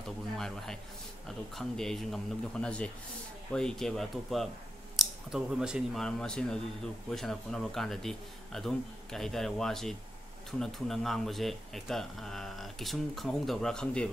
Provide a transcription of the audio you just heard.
ꯇꯧꯕ ꯅꯨꯡꯉꯥꯏꯔꯣꯏ ꯍꯥꯏ꯫ ꯑꯗꯣ ꯈꯪꯗꯦ, ꯑꯩꯁꯨ ꯉꯝꯅꯕꯗꯤ ꯍꯣꯠꯅꯖꯩ꯫ ꯍꯣꯏ, ꯀꯩꯕ ꯑꯇꯣꯞꯄ ꯑꯇꯣꯞꯄ ꯑꯩꯈꯣꯏ ꯃꯁꯦꯟ, ꯏꯃꯥꯟꯅꯕ ꯃꯁꯦꯟ ꯑꯗꯨꯗꯨ ꯋꯥꯔꯤ ꯁꯥꯟꯅ ꯈꯣꯠꯅꯕ ꯀꯥꯟꯗꯗꯤ ꯑꯗꯨꯝ ꯀꯩ ꯍꯥꯏꯇꯥꯔꯦ, ꯋꯥꯁꯦ ꯊꯨꯅ ꯊꯨꯅ ꯉꯥꯡꯕꯁꯦ ꯍꯦꯛꯇ ꯀꯩꯁꯨꯝ ꯈꯪꯍꯧꯗꯕ꯭ꯔꯥ ꯈꯪꯗꯦꯕ꯫